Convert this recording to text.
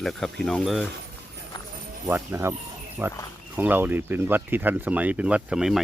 แล้วครับพี่น้องเอ้ย วัดนะครับ วัดของเรานี่เป็นวัดที่ทันสมัยเป็นวัดสมัยใหม่